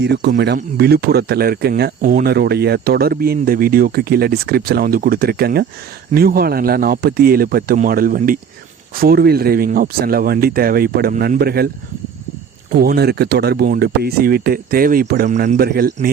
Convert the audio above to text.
இருக்கும் இடம் விழுப்புரத்தில் இருக்குங்க. ஓனருடைய தொடர்பு இந்த வீடியோக்கு கீழே டிஸ்கிரிப்ஷனில் வந்து கொடுத்துருக்கேங்க. நியூ ஹாலண்டில் 4710 மாடல் வண்டி, 4 வீல் டிரைவிங் ஆப்ஷனில் வண்டி தேவைப்படும் நண்பர்கள் ஓனருக்கு தொடர்பு கொண்டு பேசிவிட்டு தேவைப்படும் நண்பர்கள்.